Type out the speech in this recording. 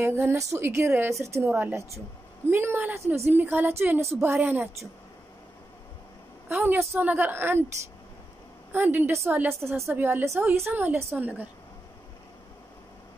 ከነሱ እግር ስር ትኖራላችሁ? ምን ማለት ነው? ዝም ካላችሁ የእነሱ ባሪያ ናችሁ። አሁን የእሷ ነገር አንድ አንድ እንደሷ ያለ አስተሳሰብ ያለ ሰው ይሰማል የእሷን ነገር።